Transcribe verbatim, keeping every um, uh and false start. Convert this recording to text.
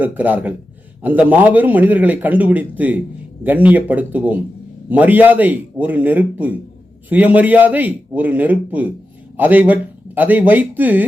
இருக்கிறார்கள். அந்த மாபெரும் மனிதர்களை கண்டுபிடித்து கண்ணியப்படுத்துவோம். மரியாதை ஒரு நெருப்பு, சுயமரியாதை ஒரு நெருப்பு. அதை அதை வைத்து.